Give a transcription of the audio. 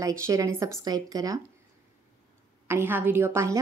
Like, share आणि subscribe करा. आणि हा व्हिडिओ पाहिला.